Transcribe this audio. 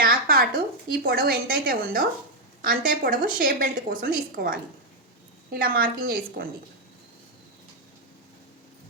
Back part ఈ పొడవు ఎంతైతే ఉందో అంతే పొడవు షేప్ బెల్ట్ కోసం తీసుకోవాలి. ఇలా మార్కింగ్ చేసుకోండి.